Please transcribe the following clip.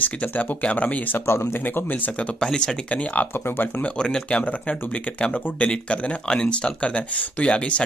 जिसके चलते आपको कैमरा में ये सब प्रॉब्लम देखने को मिल सकता है। तो पहली सेटिंग करनी है आपको अपने मोबाइल फोन में ओरिजिनल कैमरा रखना है, डुप्लीकेट कैमरा को डिलीट कर देना है, अनइंस्टॉल कर देना है। तो ये आ गई।